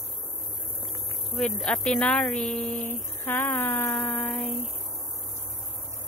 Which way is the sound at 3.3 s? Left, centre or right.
Left.